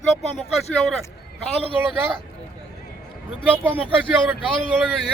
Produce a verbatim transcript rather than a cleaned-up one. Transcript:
ರುದ್ರಪ್ಪ ಮೊಕಾಶಿ ಅವರ ಕಾಲದೊಳಗ ರುದ್ರಪ್ಪ ಮೊಕಾಶಿ ಅವರ ಕಾಲದೊಳಗೆ.